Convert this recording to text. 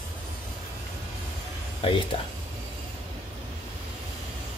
Ahí está.